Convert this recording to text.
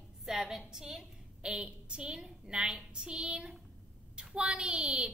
17, 18, 19, 20.